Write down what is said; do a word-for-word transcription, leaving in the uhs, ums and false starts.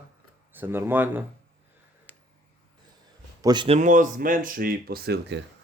Все нормально. Почнемо з меншої посилки.